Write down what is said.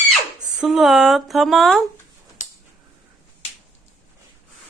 Sıla tamam.